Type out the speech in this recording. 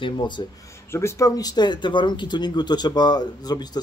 Mocy. Żeby spełnić te warunki tuningu, to trzeba zrobić to.